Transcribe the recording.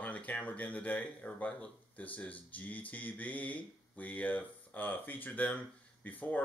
Behind the camera again today, everybody. Look, this is GTB. We have featured them before.